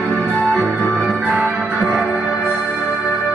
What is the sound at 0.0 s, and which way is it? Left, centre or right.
Music, centre.